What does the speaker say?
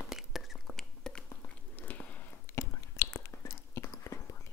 Dito seguente. È un'universo in cui si può.